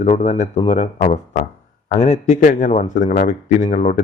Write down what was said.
തന്നെ എത്തുന്നൊരു അവസ്ഥ. അങ്ങനെ എത്തിക്കഴിഞ്ഞാൽ വൺസ് നിങ്ങൾ ആ വ്യക്തി നിങ്ങളിലോട്ട്.